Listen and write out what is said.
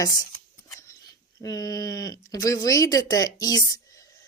Ви вийдете із.